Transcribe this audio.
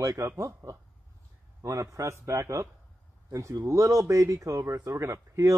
Wake up. We're gonna press back up into little baby cobra. So we're gonna peel.